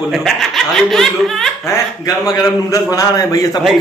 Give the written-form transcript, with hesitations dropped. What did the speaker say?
आगे बोल लो हैं, गर्मा गर्म नूडल्स बना रहे हैं भैया सब।